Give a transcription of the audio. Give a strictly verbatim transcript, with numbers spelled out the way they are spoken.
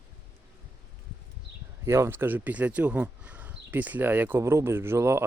Я вам скажу, після цього, після як обробиш, бджола.